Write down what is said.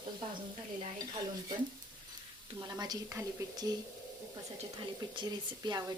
भाजून झालेला आहे खालून पण. तुम्हाला माझी थालीपीठची, उपवासाच्या थालीपीठची रेसिपी आवडली.